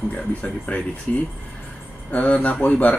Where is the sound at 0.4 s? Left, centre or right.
Left.